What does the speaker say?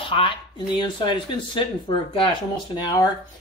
Hot in the inside. It's been sitting for, gosh, almost an hour.